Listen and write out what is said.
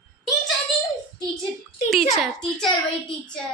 Teacher teacher. Teacher. Teacher by teacher.